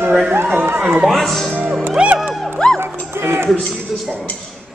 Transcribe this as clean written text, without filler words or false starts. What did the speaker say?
Record called Final Boss, and it proceeds as follows.